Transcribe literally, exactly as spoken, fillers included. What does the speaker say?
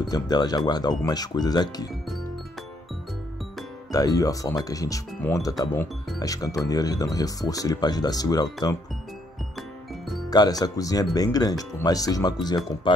O tempo dela já guardar algumas coisas aqui. Tá aí, ó, a forma que a gente monta, tá bom? As cantoneiras dando reforço ali pra ajudar a segurar o tampo. Cara, essa cozinha é bem grande, por mais que seja uma cozinha compacta.